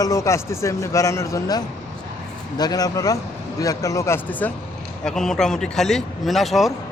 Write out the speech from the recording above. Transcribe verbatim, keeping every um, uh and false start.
লোক আসতেছে এমনি বেড়ানোর জন্য। দেখেন আপনারা, দুই একটা লোক আসতেছে। এখন মোটামুটি খালি মিনা শহর।